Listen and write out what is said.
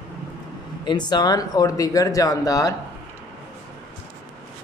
इंसान और दीगर जानदार।